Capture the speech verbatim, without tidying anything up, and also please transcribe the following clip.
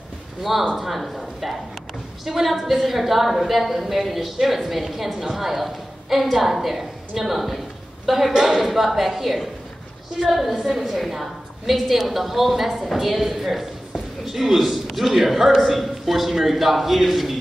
Long time ago, in fact. She went out to visit her daughter, Rebecca, who married an insurance man in Canton, Ohio, and died there, pneumonia. But her body was brought back here. She's up in the cemetery now, mixed in with a whole mess of Gibbs and Herseys. She was Julia Hersey before she married Doc Gibbs in the